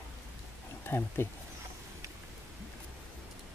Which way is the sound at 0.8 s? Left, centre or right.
Left.